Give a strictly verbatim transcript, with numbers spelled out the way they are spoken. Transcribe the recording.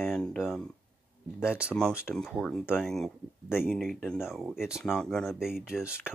And um, that's the most important thing that you need to know. It's not gonna be just